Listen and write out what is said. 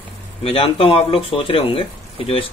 मैं जानता हूँ आप लोग सोच रहे होंगे कि जो इस